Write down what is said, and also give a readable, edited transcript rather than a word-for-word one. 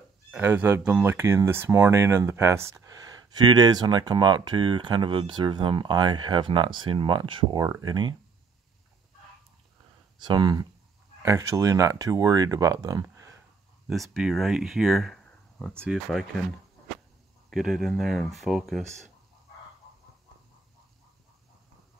As I've been looking this morning and the past few days when I come out to kind of observe them, I have not seen much or any. So I'm actually not too worried about them. This bee right here, let's see if I can get it in there and focus.